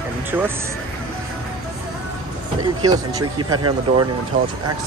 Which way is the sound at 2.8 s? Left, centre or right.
Centre.